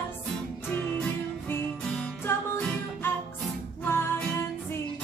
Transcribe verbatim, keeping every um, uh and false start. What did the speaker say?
S T U V W X Y and Z.